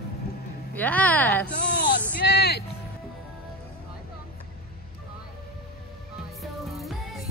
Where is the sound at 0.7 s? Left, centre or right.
Centre.